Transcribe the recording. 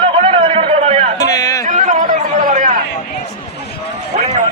கொண்டு கொடுக்கிற பாருங்க. சில்லுன்னு வாட்டர் கொடுக்கிற பாருங்க.